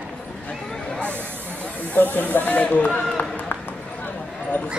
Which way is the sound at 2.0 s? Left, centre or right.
Left.